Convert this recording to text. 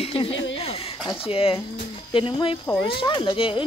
À chị, chị nó mới phổ sát nữa chị.